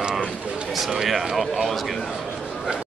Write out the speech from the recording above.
So yeah, all was good.